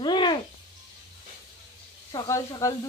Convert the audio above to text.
সকাল সকাল।